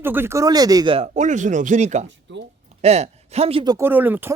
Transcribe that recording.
도까지 끌어올려야 돼, 이거. 올릴 수는 없으니까. 30도? 예. 30도 끌어올리면.